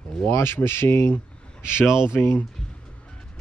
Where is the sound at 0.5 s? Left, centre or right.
Left.